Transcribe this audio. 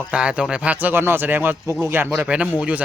ตาย ต้องได้พักซะก่อนเนาะ แสดงว่าปุ๊กลุกย้านบ่ได้ไปนำหมู่อยู่